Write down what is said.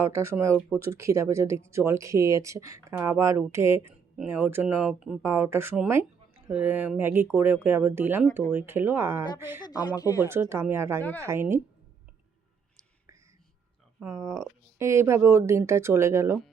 12টার সময় ওর প্রচুর খিদা পেয়েছে, দেখি জল খেয়ে যাচ্ছে। তা আবার উঠে ওর জন্য 12টার সময় ম্যাগি করে ওকে আবার দিলাম, তো ওই খেলো। আর আমাকেও বলছিলো, তো আমি আর আগে খাইনি। এইভাবে ওর দিনটা চলে গেল।